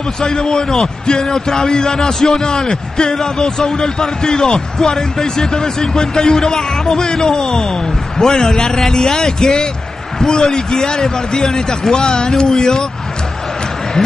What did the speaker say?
Offside de Bueno, tiene otra vida Nacional, queda 2-1 el partido, 47 de 51, vamos Velo. Bueno, la realidad es que pudo liquidar el partido en esta jugada Danubio.